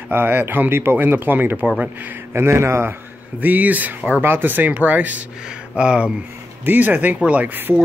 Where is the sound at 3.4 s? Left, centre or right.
Right.